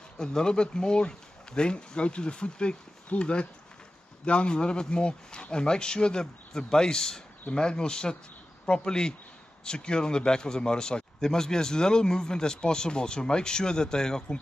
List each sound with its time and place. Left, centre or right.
0.2 s speech: centre